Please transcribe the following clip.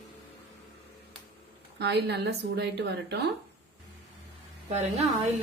Oil நல்லா சூடாயிட்டு வரட்டும். பாருங்க, ஆயில்.